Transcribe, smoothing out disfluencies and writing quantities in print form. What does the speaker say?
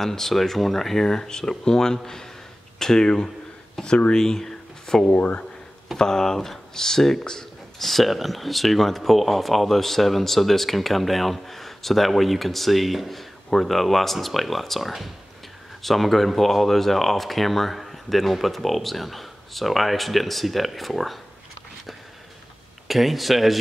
So there's one right here. So 1, 2, 3, 4, 5, 6, 7. So you're going to have to pull off all those 7 so this can come down, so that way you can see where the license plate lights are. So I'm gonna go ahead and pull all those out off camera, and then we'll put the bulbs in. So I actually didn't see that before. Okay, so as